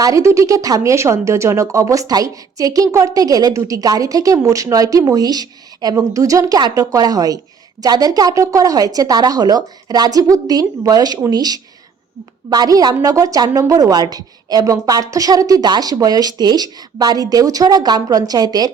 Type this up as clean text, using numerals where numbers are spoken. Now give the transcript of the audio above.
গাড়ি দুটিকে থামিয়ে সন্দেহজনক অবস্থায় চেকিং করতে গেলে দুটি গাড়ি থেকে মোট ৯টি মহিষ এবং দুজনকে আটক করা হয়। যাদেরকে আটক করা হয়েছে তারা হলো রাজীবউদ্দিন, বয়স ১৯, বাড়ি রামনগর ৪ নম্বর ওয়ার্ড এবং পার্থসারথী দাস, বয়স ২৩, বাড়ি দেউছড়া গ্রাম পঞ্চায়েতের।